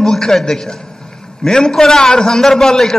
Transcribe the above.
Book అధ్యక్ష. మేము కూడా 6 సందర్భాల్లో ఇక్కడ.